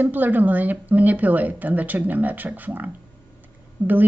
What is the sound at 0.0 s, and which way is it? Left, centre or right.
Speech, right.